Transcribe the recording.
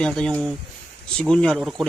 Pinalitan yung sigunyal or.